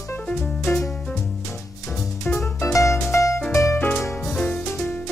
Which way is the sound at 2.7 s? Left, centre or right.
Left.